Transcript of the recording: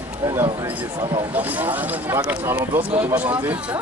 Elle a ça va, on va faire l'ambiance quand on va chanter.